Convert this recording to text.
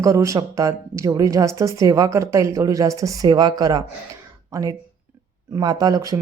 करू शकतात. जेवढी जास्त सेवा करता येईल तेवढी जास्त सेवा करा आणि माता लक्ष्मी.